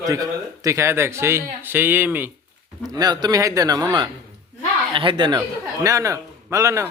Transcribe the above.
তুই খায় দেখ, সেই সেই এমি। নাও তুমি হাইত দে নাও মামা, হাইত দে নাও, নাও নাও মালা নাও।